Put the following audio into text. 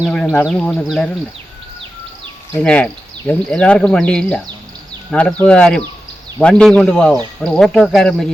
ഇവിടെ നടന്നു പോകുന്ന പിള്ളേരുണ്ട്. പിന്നെ എല്ലാവർക്കും വണ്ടിയില്ല. നടപ്പുകാരും വണ്ടിയും കൊണ്ട് പോകാമോ? ഒരു ഓട്ടോക്കാരൻ.